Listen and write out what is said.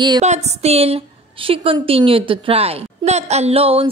But still, she continued to try. That alone.